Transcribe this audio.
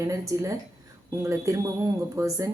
எனர்ஜியில் உங்களை திரும்பவும் உங்கள் பர்சன்.